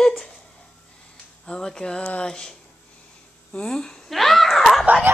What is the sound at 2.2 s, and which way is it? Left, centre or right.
Speech, centre.